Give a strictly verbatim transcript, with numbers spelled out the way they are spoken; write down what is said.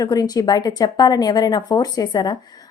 గురించి బయట చెప్పాలని ఎవరైనా ఫోర్స్ చేశారా?